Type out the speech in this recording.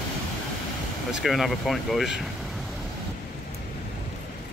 Let's go and have a pint, guys.